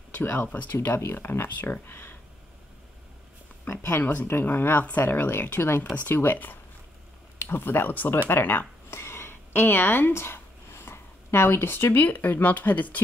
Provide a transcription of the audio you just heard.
2L plus 2W. I'm not sure. My pen wasn't doing what my mouth said earlier. 2 length plus 2 width. Hopefully that looks a little bit better now. And now we distribute or multiply the